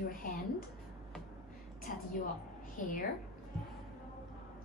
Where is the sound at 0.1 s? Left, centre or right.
Left.